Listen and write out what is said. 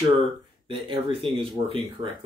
Sure that everything is working correctly.